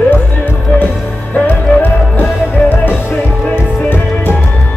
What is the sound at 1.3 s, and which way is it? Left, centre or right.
Music, left.